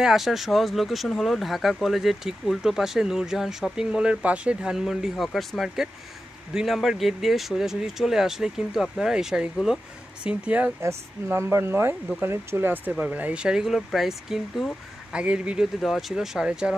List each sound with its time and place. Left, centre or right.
0.0 s speech: centre